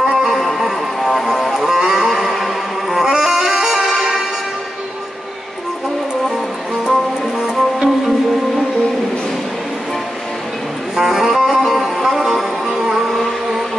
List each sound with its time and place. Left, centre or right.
0.0 s music: centre
0.3 s music: centre
7.3 s music: centre
11.0 s music: centre